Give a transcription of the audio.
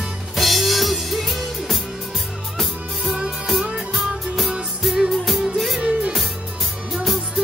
Älskling, tack för allt, just du är du. Jag måste.